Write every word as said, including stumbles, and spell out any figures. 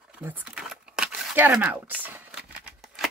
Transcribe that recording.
Let's get them out.